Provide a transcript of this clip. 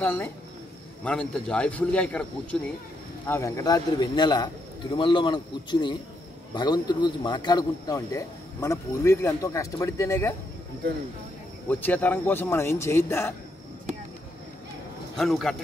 మనం ఇంత జాయ్ఫుల్గా ఇక్కడ కూర్చుని ఆ వెంకటాద్రి వెన్నెల తిరుమలలో మనం కూర్చుని భగవంతుడి గురించి మాట్లాడుకుంటున్నామంటే మన పూర్వీకులు ఎంతో కష్టపడితేనేగా. వచ్చే తరం కోసం మనం ఏం చేయొద్దా? నువ్వు కట్ట.